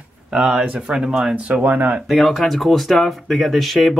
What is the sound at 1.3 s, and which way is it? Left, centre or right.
Speech, right.